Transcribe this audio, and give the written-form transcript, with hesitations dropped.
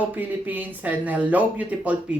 Philippines and hello beautiful people.